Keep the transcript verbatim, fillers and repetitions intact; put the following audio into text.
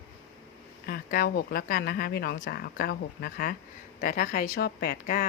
อ่ะเก้าหกแล้วกันนะคะ พี่น้องจ๋าเอาเก้าหกนะคะ แต่ถ้าใครชอบแปดเก้า